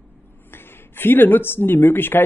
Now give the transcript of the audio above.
Viele nutzten die Möglichkeit,